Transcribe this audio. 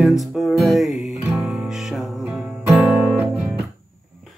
Inspiration.